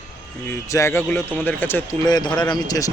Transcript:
জায়গাগুলো তোমাদের কাছে তুলে ধরার আমি চেষ্টা।